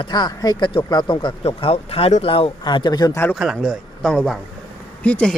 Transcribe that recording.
ถ้าให้กระจกเราตรงกับกระจกเขาท้ายรถเราอาจจะไปชนท้ายรถข้างหลังเลย ต้องระวัง พี่จะเห็น